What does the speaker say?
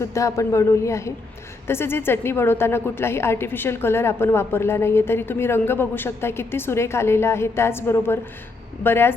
सुद्धा आपण बनवली आहे. तसेच ही चटणी बनवताना कुठलाही आर्टिफिशियल कलर आपण वापरला नाही आहे, तरी तुम्ही रंग बघू शकता किती सुरेख आलेला आहे. त्याचबरोबर बऱ्याच.